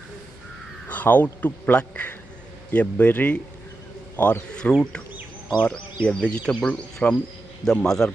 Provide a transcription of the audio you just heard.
How to pluck a berry or fruit or a vegetable from the mother.